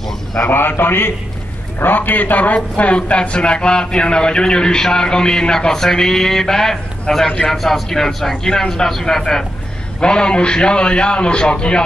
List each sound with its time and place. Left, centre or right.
0.5 s a man's voice: left; by 11.8 s centre